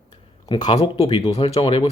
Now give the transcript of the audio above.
그럼 가속도 B도 설정을 해볼